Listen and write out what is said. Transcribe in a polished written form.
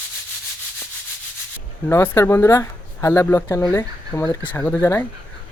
নমস্কার বন্ধুরা, হালদা ব্লগ চ্যানেলে তোমাদেরকে স্বাগত জানাই।